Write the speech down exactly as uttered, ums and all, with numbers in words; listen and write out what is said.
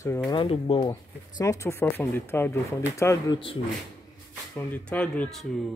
So around Ugbowo, it's not too far from the third road. From the third road to from the third road to.